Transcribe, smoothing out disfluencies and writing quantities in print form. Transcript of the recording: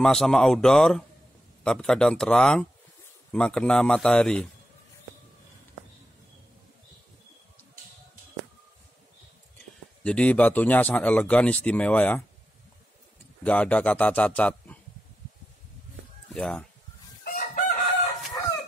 Sama-sama outdoor, tapi kadang terang, memang kena matahari. Jadi batunya sangat elegan, istimewa ya. Gak ada kata cacat. Ya.